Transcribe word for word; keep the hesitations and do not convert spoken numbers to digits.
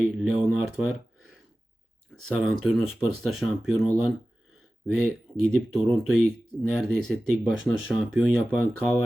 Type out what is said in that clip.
Leonard var. San Antonio Spurs'ta şampiyon olan ve gidip Toronto'yu neredeyse tek başına şampiyon yapan Kawhi.